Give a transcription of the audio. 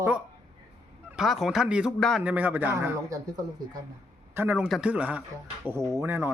เพราะ พระของท่านดีทุกด้านใช่ไหมครับอาจารย์ฮะ หลงจันทึกก็ลูกศิษย์ท่านนะ ท่านณรงค์จันทึกเหรอฮะ ใช่ โอ้โหแน่นอน